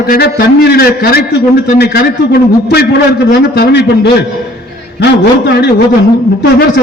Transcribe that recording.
தண்ணீரிலே கரைத்து கொண்டு தன்னை கரைத்துக் கொண்டு உப்பை போல இருக்கிறதாங்க தலைமை பண்பு. ஒருத்தன் அடி ஒருத்தன் 30 பேர்.